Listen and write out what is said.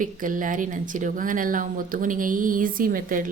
Pickle ಅರಿ ನಂಚಿರೋಗು ಅಂಗನೆಲ್ಲ ಒಂಬತ್ತು ನಿಂಗೆ ಈ ಈಸಿ ಮೆಥಡ್.